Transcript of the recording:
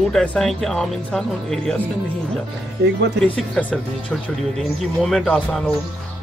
Root ऐसा है कि आम इंसान उन एरियाज में नहीं जाता है। एक बात बेसिक फैसिलिटी छोटी छोटी होती है, इनकी मूवमेंट आसान हो।